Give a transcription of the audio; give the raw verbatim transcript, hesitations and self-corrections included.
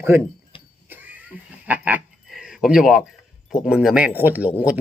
ขึ้น ผมจะบอกพวกมึงอะแม่งโคตรหลงโคตร